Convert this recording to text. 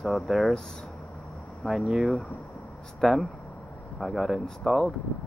So there's my new stem. I got it installed.